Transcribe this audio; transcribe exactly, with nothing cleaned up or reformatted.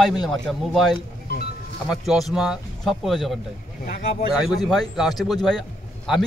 মিলে মারছে, মোবাইল, আমার চশমা সব পড়ে গেছে ওখানটায়। আমি বলছি ভাই, লাস্টে বলছি ভাই আমি।